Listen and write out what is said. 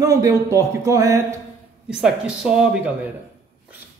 Não deu o torque correto. Isso aqui sobe, galera.